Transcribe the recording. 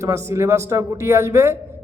তোমার সিলেবাসটাও গুটিয়ে আসবে।